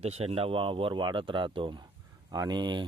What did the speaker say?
शेंडा वर वाढत राहतो आणि.